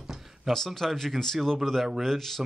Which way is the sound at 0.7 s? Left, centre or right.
Centre.